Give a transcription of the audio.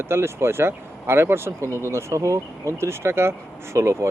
45 পয়সা, 2.5% প্রণোদনা সহ 29 টাকা 16 পয়সা।